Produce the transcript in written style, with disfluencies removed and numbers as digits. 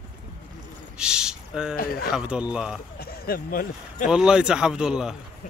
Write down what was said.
حفظ الله، والله تحفظ الله.